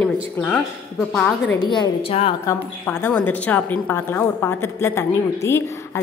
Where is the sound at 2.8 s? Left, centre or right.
Centre.